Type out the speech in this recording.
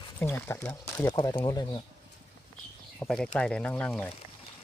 นี่ไงกัดแล้วขยับเข้าไปตรงนู้นเลยมึงอะ เข้าไปใกล้ๆเลยนั่งๆหน่อย